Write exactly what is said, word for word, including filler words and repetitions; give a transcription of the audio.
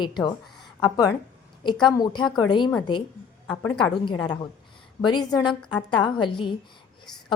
पेठं आपण एका मोठ्या कढईमध्ये आपण काढून घेणार आहोत. बरीच जणं आता हल्ली.